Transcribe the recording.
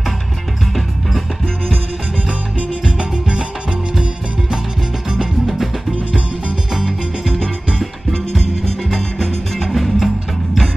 (no speech)